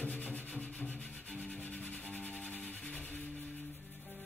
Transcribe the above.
(no speech)